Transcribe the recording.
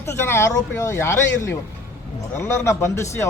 ಜನ ಆರೋಪಿಗಳು ಯಾರೇ ಇರಲಿ, ಇವತ್ತು ಅವರೆಲ್ಲರನ್ನ ಬಂಧಿಸಿ.